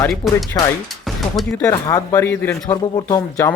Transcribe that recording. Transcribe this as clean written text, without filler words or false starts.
পুড়ে ছাই সহযোগিতার হাত বাড়িয়ে দিলেন সর্বপ্রথম।